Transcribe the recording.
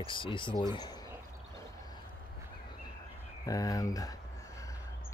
Easily. And